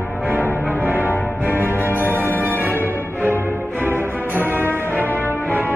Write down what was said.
(no speech)